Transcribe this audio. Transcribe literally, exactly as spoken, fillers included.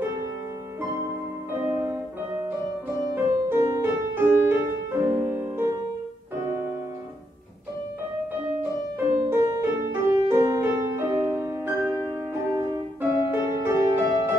(no speech)